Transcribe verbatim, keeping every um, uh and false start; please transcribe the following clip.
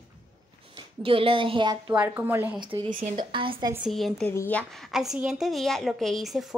Yo lo dejé actuar, como les estoy diciendo, hasta el siguiente día. Al siguiente día lo que hice fue